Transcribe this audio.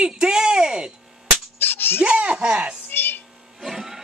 Did! Yes!